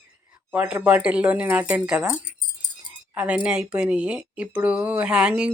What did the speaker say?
Water బాటిల్లోని నాటాను కదా, అవన్నీ అయిపోయినాయి. ఇప్పుడు హ్యాంగింగ్.